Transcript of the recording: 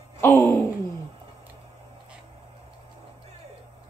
Oh.